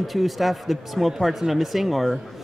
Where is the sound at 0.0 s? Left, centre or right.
Centre.